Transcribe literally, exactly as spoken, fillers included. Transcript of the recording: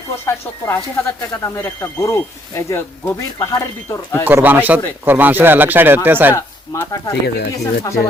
ষাট সত্তর আশি হাজার টাকা দামের একটা গরু এই যে গভীর পাহাড়ের ভিতর আহ, জবাই কোরবানির সাথ- করে, কোরবানির সাথে এক লাখ ষাট হাজার টাকা চাই। ঠিক আছে, মাথাটা রেখে দিয়েছেন। আশি হাজার টাকা।